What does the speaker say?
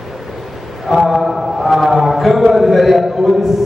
A Câmara de Vereadores.